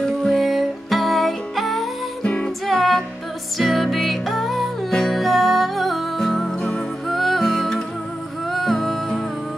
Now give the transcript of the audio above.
Where I end up, I'll still be all alone.